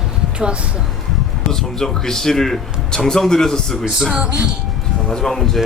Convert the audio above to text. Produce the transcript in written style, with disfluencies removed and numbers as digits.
좋았어. 또 점점 글씨를 정성 들여서 쓰고 있어. 자, 마지막 문제.